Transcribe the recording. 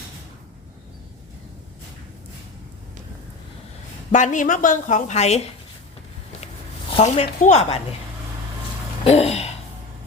บานนี้มาเบิงของไผ ของแม่ครัวบานนี้